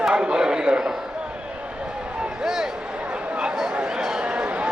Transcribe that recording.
மாடு முதல்ல வெளியில வரட்டும்.